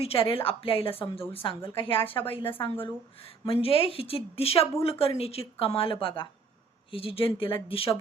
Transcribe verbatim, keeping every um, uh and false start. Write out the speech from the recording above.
विचारेल, आपल्या आईला समजावून सांगल का ह्या अशा बाईला सांगल हो? म्हणजे हिची दिशाभूल करण्याची कमाल बघा. ही जी जनतेला दिशा.